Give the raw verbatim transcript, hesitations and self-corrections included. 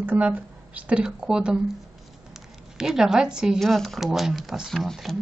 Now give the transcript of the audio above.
Над штрих-кодом. И давайте ее откроем, посмотрим.